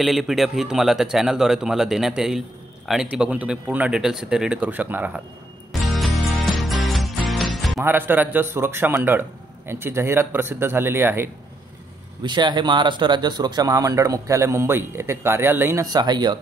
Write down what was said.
केलेली PDF ही तुम्हाला त्या चॅनलद्वारे तुम्हाला देण्यात येईल आणि ती बघून तुम्ही पूर्ण डिटेल्स इथे रीड करू शकणार आहात. महाराष्ट्र राज्य सुरक्षा मंडळ यांची जाहिरात प्रसिद्ध झालेली आहे. विषय आहे महाराष्ट्र राज्य सुरक्षा महामंडळ मुख्यालय मुंबई येथे कार्यालयीन सहाय्यक.